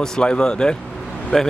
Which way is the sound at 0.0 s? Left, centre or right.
Centre.